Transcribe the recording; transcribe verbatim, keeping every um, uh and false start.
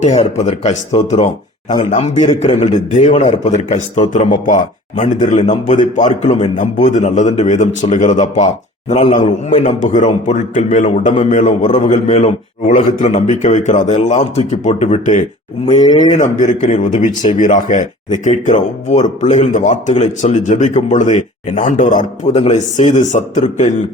இருப்பதற்காய் ஸ்தோத்திரம். நாங்கள் நம்பி இருக்கிற எங்களுடைய தேவனா இருப்பதற்காய் ஸ்தோத்திரம் அப்பா. மனிதர்களை நம்புவதை பார்க்கிலும் என் நம்புவது நல்லதென்று வேதம் சொல்லுகிறது அப்பா. இதனால் நாங்கள் உம்மை நம்புகிறோம். பொருட்கள் மேலும், உடம்பு மேலும், உறவுகள் மேலும் உலகத்துல நம்பிக்கை வைக்கிறோம். அதையெல்லாம் தூக்கி போட்டு விட்டு உண்மையே நம்பியிருக்கிறீர், உதவி செய்வீராக. இதை கேட்கிற ஒவ்வொரு பிள்ளைகள் இந்த வார்த்தைகளை சொல்லி ஜெபிக்கும் பொழுது என் ஆண்டவர் அற்புதங்களை செய்து சத்துருக்கள்.